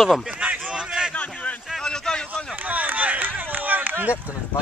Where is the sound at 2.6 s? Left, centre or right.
Right.